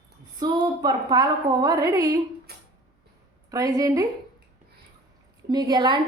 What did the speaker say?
Super palkova ready. Try చేయండి. మీకు ఎలాంటి